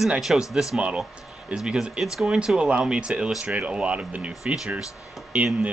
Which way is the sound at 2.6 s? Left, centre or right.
Centre.